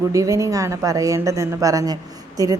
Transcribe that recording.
Good evening ആണ് പറയേണ്ടതെന്ന് പറഞ്ഞ്.